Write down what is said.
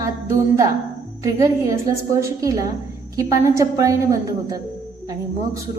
दोनदा ट्रिगर हेअर्सला स्पर्श केला की पानं चपळाईने बंद होतात आणि मग सुरू.